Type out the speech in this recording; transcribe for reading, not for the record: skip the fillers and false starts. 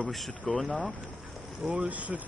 We should go now? We should.